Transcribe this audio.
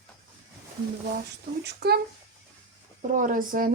Два штучки. Прорезинені.